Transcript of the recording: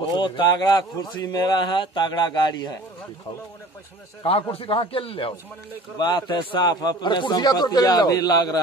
वो तगड़ा कुर्सी मेरा है, तगड़ा गाड़ी है। कहाँ कुर्सी कहाँ के ले हो? बात है साफ, अपने संपत्ति भी लग रहा।